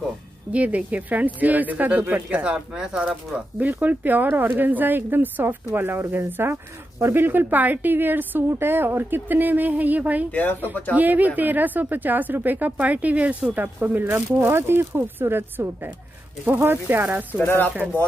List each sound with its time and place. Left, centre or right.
0.5 s speech: right
2.5 s speech: centre; by 7.2 s right
7.2 s speech: right
10.3 s speech: left
11.0 s speech: right
17.4 s speech: left